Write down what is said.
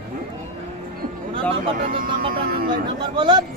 ওনার নাম্বারটা নেন, নাম্বারটা নেন ভাই, নাম্বার বলেন।